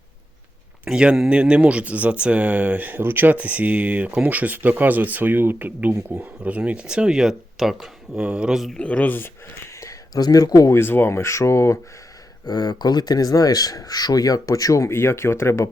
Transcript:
Я не можу за це ручатись і комусь щось доказувати свою думку. Розумієте? Це я так розмірковую з вами, що коли ти не знаєш, що, як, по чому і як його треба.